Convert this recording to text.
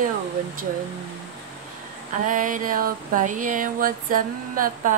刘文正，爱了白眼我怎么办？